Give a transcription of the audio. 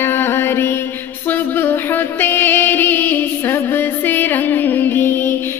प्यारी सुबह तेरी सबसे रंगी।